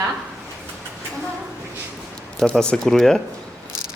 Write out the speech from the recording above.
Tata sekuruje?